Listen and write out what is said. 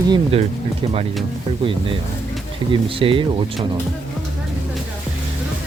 튀김들 이렇게 많이 좀 팔고 있네요. 튀김 세일 5,000원.